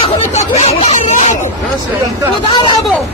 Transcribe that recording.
ياخد التطوير بتاع الراجل وضربه.